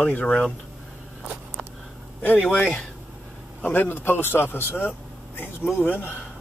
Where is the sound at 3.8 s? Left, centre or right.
Left.